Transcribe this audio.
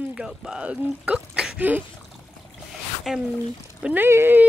Rồi bạn cất em bên.